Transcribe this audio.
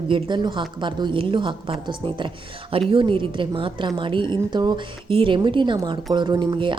ಗಿಡದಲ್ಲೂ ಹಾಕಬಾರ್ದು, ಎಲ್ಲೂ ಹಾಕಬಾರ್ದು ಸ್ನೇಹಿತರೆ. ಹರಿಯೋ ನೀರಿದ್ದರೆ ಮಾತ್ರ ಮಾಡಿ. ಇಂಥ ಈ ರೆಮಿಡಿನ ಮಾಡ್ಕೊಳ್ಳೋರು ನಿಮಗೆ.